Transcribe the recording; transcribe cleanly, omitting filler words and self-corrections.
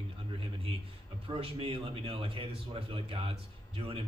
Under him, and he approached me and let me know, like, hey, this is what I feel like God's doing in